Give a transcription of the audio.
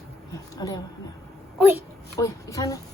เอาเร็ว อุ้ย อุ้ย อีกข้างนึง